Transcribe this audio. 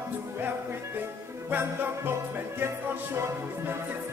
To everything. When the boatman gets on shore, he spins his